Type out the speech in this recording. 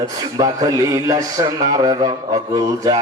বাখলি লাসনার রগুল।